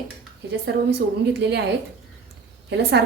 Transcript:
ह्याच्या सर्व मी सोडून घेतलेले आहेत. ह्याला सारखं.